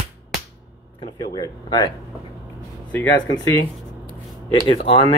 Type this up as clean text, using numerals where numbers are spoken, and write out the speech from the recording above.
It's gonna feel weird. All right, so you guys can see it is on